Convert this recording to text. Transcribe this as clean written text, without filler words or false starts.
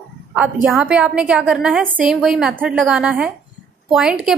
अब यहाँ पे आपने क्या करना है, सेम वही मेथड लगाना है। पॉइंट के।